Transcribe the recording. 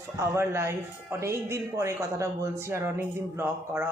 Our life. অনেক দিন পরে কথাটা বলছি আর অনেক দিন ব্লগ করা।